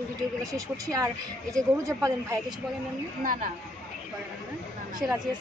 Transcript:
ভিডিওগুলো শেষ করছি। আর এই যে গরু যে পালেন, ভাইয়া কিছু বলেন এমনি? না না, সে রাজি আছে?